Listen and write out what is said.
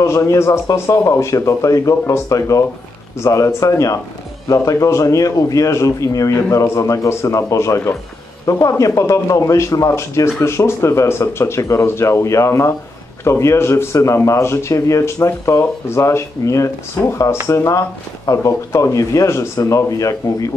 Że nie zastosował się do tego prostego zalecenia, dlatego że nie uwierzył w imię jednorodzonego Syna Bożego. Dokładnie podobną myśl ma 36 werset trzeciego rozdziału Jana. Kto wierzy w Syna, ma życie wieczne, kto zaś nie słucha Syna, albo kto nie wierzy Synowi, jak mówi